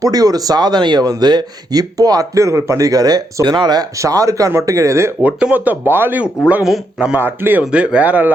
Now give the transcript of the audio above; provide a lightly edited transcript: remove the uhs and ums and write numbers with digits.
அப்படி ஒரு சாதனையை வந்து இப்போ அட்லி அவர்கள் பண்ணியிருக்காரு. ஸோ இதனால ஷாருக் கான் மட்டும் கிடையாது, ஒட்டுமொத்த பாலிவுட் உலகமும் நம்ம அட்லியை வந்து வேற.